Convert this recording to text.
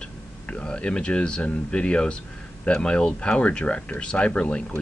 images and videos that my old PowerDirector, Cyberlink,